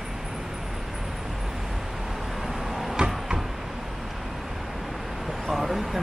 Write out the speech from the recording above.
مقارنة.